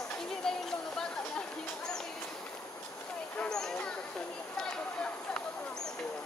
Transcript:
Hindi na yung mga bata na yung alam mo yun.